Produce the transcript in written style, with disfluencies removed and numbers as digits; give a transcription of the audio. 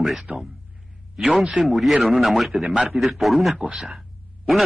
Hombres, Tom. Y 11 murieron una muerte de mártires por una cosa. Una.